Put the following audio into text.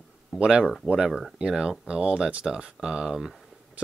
Whatever, you know, all that stuff.